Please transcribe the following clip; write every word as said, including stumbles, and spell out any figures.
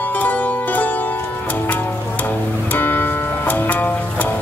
(no speech)